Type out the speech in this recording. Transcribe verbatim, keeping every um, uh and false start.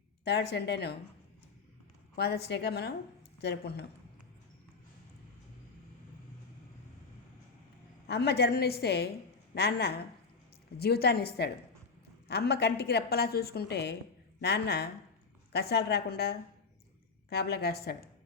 Third సండేను fathers డేగా మనం జరుపుకుంటున్నాం. అమ్మ జన్మనిస్తే నాన్న జీవితాన్ని ఇస్తాడు. అమ్మ కంటికి రెప్పలా చూసుకుంటే నాన్న కష్టాలు రాకుండా కాపలా కాస్తాడు.